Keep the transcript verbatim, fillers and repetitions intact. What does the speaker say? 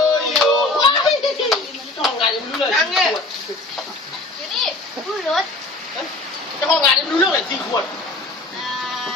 You เจ้าของงานยังไม่รู้เลย นั่งเนี่ย อยู่นี่ ผู้รถ เจ้าของงานยังไม่รู้เรื่องเลยสี่ขวด อ่า